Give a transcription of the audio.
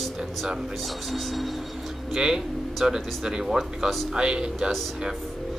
Dancer resources. Okay, so that is the reward because I just have